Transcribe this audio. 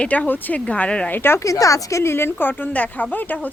এটা হচ্ছে গারারা, এটাও কিন্তু আজকে লিলেন কটন দেখাবো। এটা হচ্ছে।